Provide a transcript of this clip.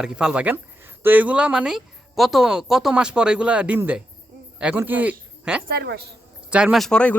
আর কি ফালবা কেন? তো এগুলা মানে কত কত মাস পরে এগুলা ডিম দেয়? এখন কি? হ্যাঁ, 4 মাস। 4 মাস পরে এগুলা।